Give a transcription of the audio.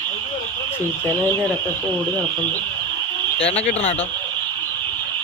ഷീച്ചാൻ അതിന്റെ ഇടയ്ക്കൊക്കെ ഓടി നടക്കുന്നുണ്ട്. ചേട്ടനെ കിട്ടണം കേട്ടോ.